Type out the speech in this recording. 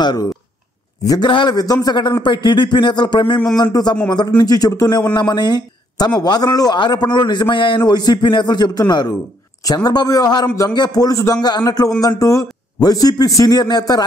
విగ్రహాల విధ్వంస ఘటనపై టీడీపీ నేతల ప్రమేయం ఉందంటూ తాము మొదటి నుంచి చెబుతూనే ఉన్నామని, తమ వాదనలు ఆరోపణలు నిజమయ్యాయని వైసీపీ నేతలు చెబుతున్నారు. చంద్రబాబు వ్యవహారం దొంగే పోలీసు దొంగ అన్నట్లు ఉందంటూ వైసీపీ సీనియర్ నేత.